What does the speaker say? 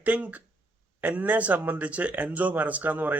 think എന്നെ സംബന്ധിച്ച് Enzo Maresca എന്ന് പറയുന്ന